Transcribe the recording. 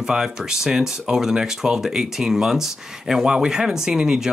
5% over the next 12 to 18 months. And while we haven't seen any